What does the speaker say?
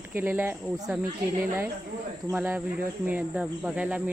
केलेला आहे, ओसा मी केलेला आहे. तुम्हाला व्हिडिओत बघायला मिळेल.